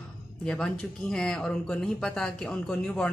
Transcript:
या बन चुकी हैं और उनको नहीं पता कि उनको न्यू बॉर्न।